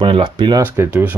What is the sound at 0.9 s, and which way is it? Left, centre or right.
Speech, right.